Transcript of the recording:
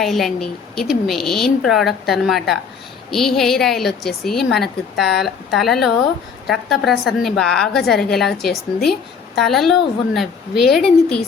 Oil అండి. ఇది main product అనమాట. ఈ హెయిర్ ఆయిల్ వచ్చేసి మనకు తలలో రక్త ప్రసరణని బాగా జరిగేలాగా చేస్తుంది. తలలో ఉన్న వేడిని.